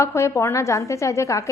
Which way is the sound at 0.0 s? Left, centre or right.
Left.